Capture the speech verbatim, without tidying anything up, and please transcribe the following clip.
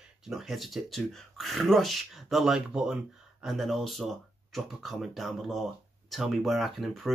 Do not hesitate to crush the like button and then also drop a comment down below. Tell me where I can improve.